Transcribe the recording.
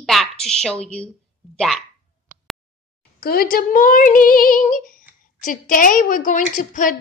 Back to show you that. Good morning. Today we're going to put